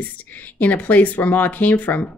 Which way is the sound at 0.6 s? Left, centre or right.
Left.